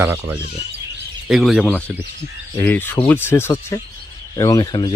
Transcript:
চারা করা যাবে। এগুলো যেমন আছে দেখছি, এই সবুজ শেষ হচ্ছে এবং এখানে।